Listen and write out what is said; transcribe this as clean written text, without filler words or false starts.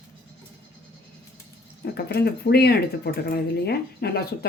அதுக்கப்புறம் இந்த புளியும் எடுத்து போட்டுக்கலாம். இதுலேயே நல்லா சுத்தம்.